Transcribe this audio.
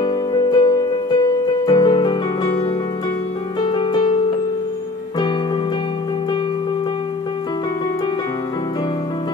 (no speech)